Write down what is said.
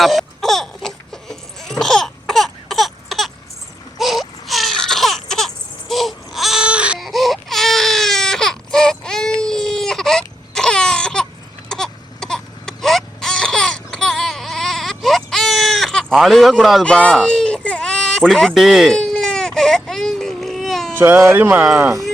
அழுகக்கூடாதுப்பா புலிக்குட்டி. சரிம்மா.